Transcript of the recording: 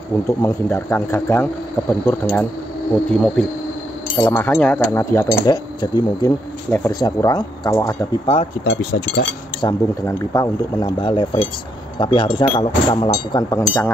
Untuk menghindarkan gagang kebentur dengan bodi mobil. Kelemahannya karena dia pendek, jadi mungkin leverage-nya kurang. Kalau ada pipa, kita bisa juga sambung dengan pipa untuk menambah leverage. Tapi harusnya kalau kita melakukan pengencangan